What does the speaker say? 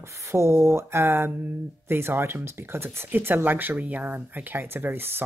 for these items because it's a luxury yarn. Okay, it's a very